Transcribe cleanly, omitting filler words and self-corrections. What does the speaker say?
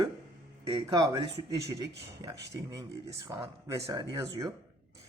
Kahveli sütlü içecek. Ya işte yine İngilizcesi falan vesaire yazıyor.